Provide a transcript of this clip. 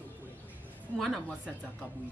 Mwana mwasi azalaka boye.